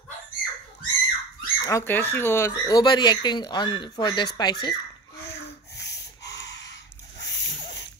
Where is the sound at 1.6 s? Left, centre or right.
Centre.